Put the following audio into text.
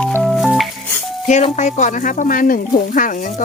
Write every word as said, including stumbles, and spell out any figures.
เทลงไปก่อนนะคะ ประมาณหนึ่งถุงค่ะหลังจากนั้นก็